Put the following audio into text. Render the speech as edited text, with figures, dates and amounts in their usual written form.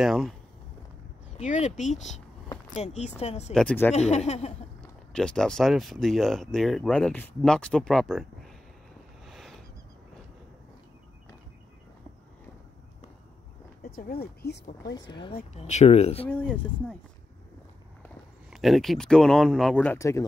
Down. You're at a beach in East Tennessee. That's exactly right. Just outside of the right at Knoxville proper. It's a really peaceful place here. I like that. Sure is. It really is. It's nice. And it keeps going on and on. We're not taking the